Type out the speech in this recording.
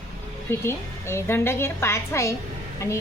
Fitting. हे दंडघेर 5 आहे आणि.